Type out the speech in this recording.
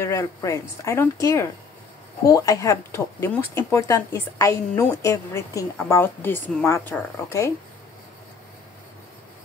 Real friends. I don't care who I have talked. The most important is I know everything about this matter, okay?